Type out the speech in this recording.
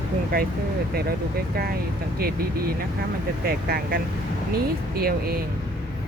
กรุงไกเซอร์ แต่เราดูใกล้ๆ สังเกตดีๆนะคะ มันจะแตกต่างกันนิดเดียวเอง